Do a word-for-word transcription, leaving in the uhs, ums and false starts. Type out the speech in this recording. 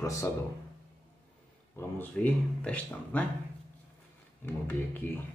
Processador. Vamos ver testando, né? Remover aqui.